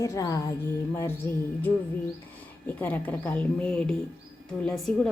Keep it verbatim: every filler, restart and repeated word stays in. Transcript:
రాగి, మర్రి, జువ్వి, ఇక రకరకాల మేడి, తులసి కూడా.